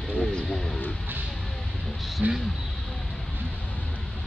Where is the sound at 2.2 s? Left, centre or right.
Right.